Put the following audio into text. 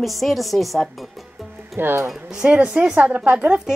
سیر 300 بود. سیر 300 روپه گرفتیم.